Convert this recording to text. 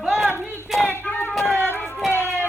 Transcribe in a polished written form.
Bornițe cu păruțe.